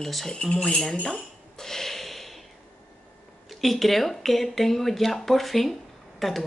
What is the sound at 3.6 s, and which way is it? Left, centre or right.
A woman's voice, centre.